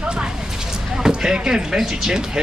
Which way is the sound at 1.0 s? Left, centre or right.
Centre.